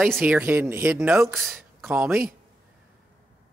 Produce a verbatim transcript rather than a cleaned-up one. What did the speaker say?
Place here in Hidden Oaks. Call me.